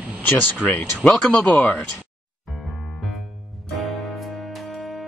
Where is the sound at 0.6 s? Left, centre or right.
Left.